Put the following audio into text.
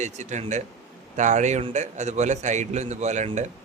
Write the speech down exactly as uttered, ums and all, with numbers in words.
വെച്ചിട്ടുണ്ട്. താഴെയുണ്ട്, അതുപോലെ സൈഡിലും ഇതുപോലെ ഉണ്ട്.